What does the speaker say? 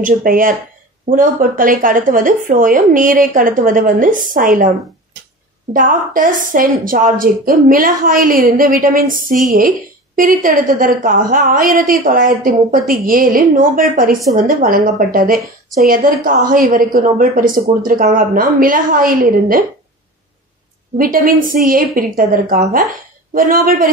என்று பெயர். உணவுப் பொருட்களை கடத்துவது புளோயம், நீரை கடத்துவது வந்து xylem. Doctor send ஜார்ஜிக்கு மிளகாயிலிருந்து vitamin சியை பிரித்தெடுத்ததற்காக 1937 Nobel பரிசு வந்து வழங்கப்பட்டது. ஸோ எதற்காக இவருக்கு நோபல் பரிசு கொடுத்துருக்காங்க அப்படின்னா மிளகாயிலிருந்து விட்டமின் சியை பிரித்ததற்காக இவர் நோபல் பரிசு.